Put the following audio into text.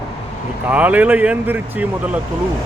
நீ காலையில் ஏந்திரிச்சு முதல்ல தொழு.